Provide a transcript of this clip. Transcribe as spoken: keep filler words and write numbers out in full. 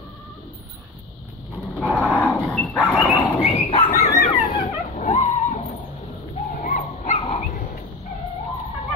(no speech)